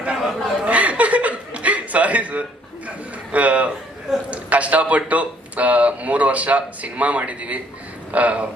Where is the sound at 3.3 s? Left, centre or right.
Right.